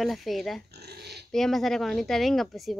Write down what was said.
La feedad. Pero ya más tarde cuando Anita venga, pues sí.